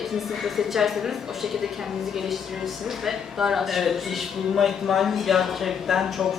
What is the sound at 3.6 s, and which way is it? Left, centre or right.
A man's voice, centre.